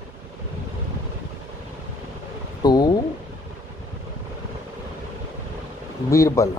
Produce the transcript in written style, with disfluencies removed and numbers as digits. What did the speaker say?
To Birbal.